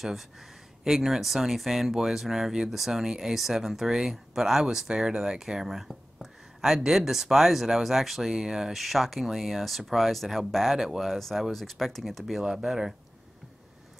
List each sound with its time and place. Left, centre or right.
0.8 s speech: centre